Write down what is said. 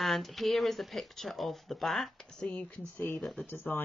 And here is a picture of the back, so you can see that the design